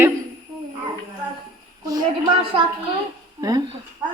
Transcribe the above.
കുഞ്ഞൊരു മാഷാക്ക്. ഏ?